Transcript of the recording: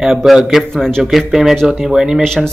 अब गिफ जो गिफ पे इमेज होती हैं वो एनिमेशन।